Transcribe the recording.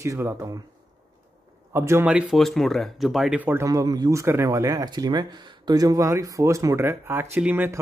चीज़ बताता हूँ। अब जो हमारी फर्स्ट मोटर है, जो बाय डिफ़ॉल्ट हम यूज़ करने वाले हैं एक्चुअली में, तो जो हमारी फर्स्ट मोटर है एक्चुअली में।